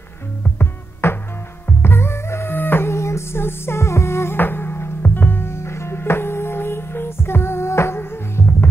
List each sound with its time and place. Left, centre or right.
1.0 s music: left